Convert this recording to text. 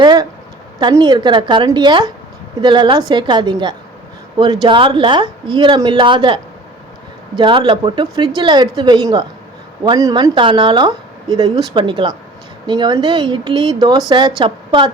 தண்ணி இருக்கிற கரண்டியை இதிலெல்லாம் சேர்க்காதீங்க. ஒரு ஜாரில், ஈரம் இல்லாத ஜாரில் போட்டு ஃப்ரிட்ஜில் எடுத்து வைங்க. 1 மந்த் ஆனாலும் இதை யூஸ் பண்ணிக்கலாம். நீங்கள் வந்து இட்லி, தோசை, சப்பாத்தி.